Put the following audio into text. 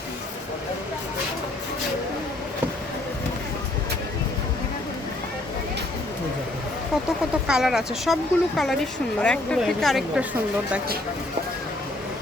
কত কত কালার আছে, সবগুলো কালারই সুন্দর, একটা থেকে আরেকটা সুন্দর দেখেন।